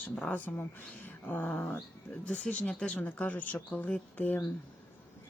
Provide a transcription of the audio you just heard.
Разумом. Дослідження теж вони кажуть, що коли ти